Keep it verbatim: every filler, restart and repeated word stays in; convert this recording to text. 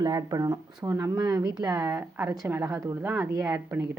Add பண்ணணும். So நம்ம வீட்டில் அரைச்ச மிளகாத்தூள் தான், அதையே ஆட் பண்ணிக்கிட்டோம்.